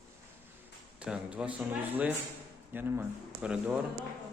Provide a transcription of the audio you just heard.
Так, два санвузли. Я не маю. Коридор.